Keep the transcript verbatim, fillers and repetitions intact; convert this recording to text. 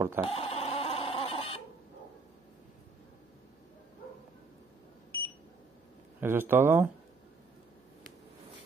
Cortar. Eso es todo.